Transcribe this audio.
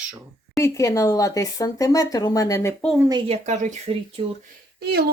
Олійки я налила десь сантиметр, у мене не повний, як кажуть, фритюр. І